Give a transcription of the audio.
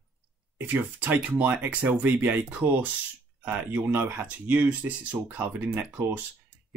If you've taken my Excel VBA course, you'll know how to use this. It's all covered in that course.